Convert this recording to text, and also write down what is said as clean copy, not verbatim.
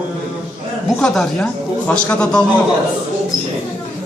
Bu kadar ya. Başka da dalı yok.